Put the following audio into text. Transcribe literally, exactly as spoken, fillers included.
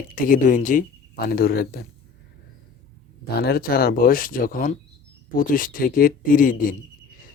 এক থেকে দুই ইঞ্চি পানি ধরে রাখবেন। ধানের চারার বয়স যখন পঁচিশ থেকে তিরিশ দিন।